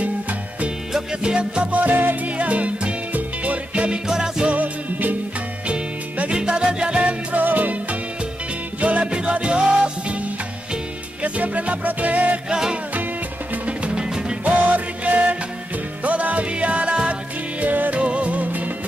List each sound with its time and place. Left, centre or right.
0.0 s music: right
1.2 s music: right
1.7 s music: right
4.1 s music: right
4.5 s music: right
6.3 s music: centre
7.4 s music: right
9.0 s music: right
11.2 s music: right
12.4 s music: centre
14.4 s music: right
17.6 s music: right
17.9 s music: right